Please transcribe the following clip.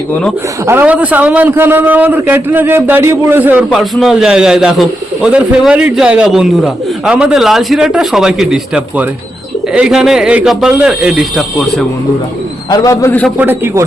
কোনো। আর আমাদের সালমান খান আর আমাদের ক্যাটরিনা কাইফ দাঁড়িয়ে পড়েছে ওর পার্সোনাল জায়গায়, দেখো ওদের ফেভারিট জায়গা বন্ধুরা। আর আমাদের লাল শিরাটা সবাইকে ডিস্টার্ব করে, এইখানে এই কাপালদের এ ডিস্টার্ব করছে বন্ধুরা। আর বাদ বাকি সব কটা কি করছে?